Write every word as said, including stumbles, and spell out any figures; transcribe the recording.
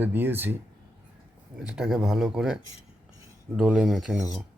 দিয়েছি, এটাকে ভালো করে ডলে মেখে নেব।